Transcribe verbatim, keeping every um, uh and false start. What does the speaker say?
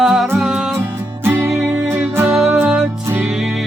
비같이.